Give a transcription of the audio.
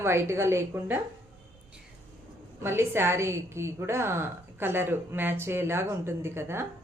వైట్గా లేకుండా మళ్ళీ శారీకి కూడా కలరు మ్యాచ్ అయ్యేలాగా ఉంటుంది కదా.